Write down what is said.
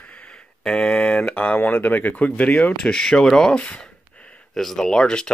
And I wanted to make a quick video to show it off. This is the largest